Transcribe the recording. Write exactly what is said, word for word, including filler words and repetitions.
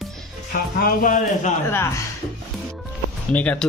খাও বা দেখা। Mega.